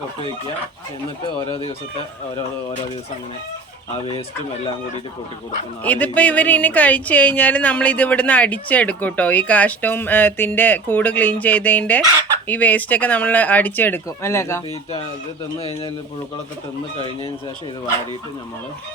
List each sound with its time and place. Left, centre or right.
1.5 s speech: centre
5.8 s speech: centre
15.5 s speech: left